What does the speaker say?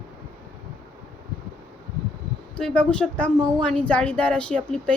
तुम्ही बघू शकता मऊ आणि जाळीदार अशी आपली पेज.